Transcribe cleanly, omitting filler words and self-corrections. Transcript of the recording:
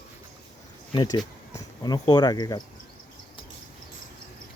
নেটে। অনো খোর আগে গাত।